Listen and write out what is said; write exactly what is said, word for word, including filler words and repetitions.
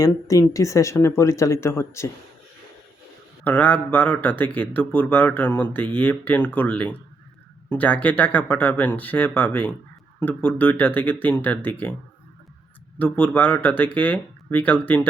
তিনটি সেশনে পরিচালিত হচ্ছে। রাত বারোটা থেকে দুপুর বারোটার মধ্যে ইএফটিএন করলে যাকে টাকা পাঠাবেন সে পাবে দুপুর দুইটা থেকে তিনটার দিকে। দুপুর বারোটা থেকে বিকাল তিনটা।